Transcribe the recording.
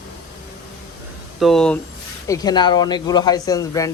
তো এখানে আরও অনেকগুলো হাইসেন্স ব্র্যান্ড।